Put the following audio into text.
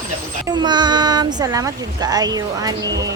Ma'am, salamat jud kaayo ani.